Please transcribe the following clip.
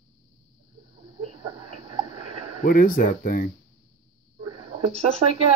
What is that thing? It's just like a